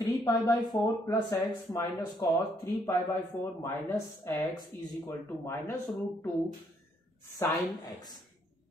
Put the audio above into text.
3 pi by 4 plus x minus cos 3 pi by 4 minus x is equal to minus root 2 sin x.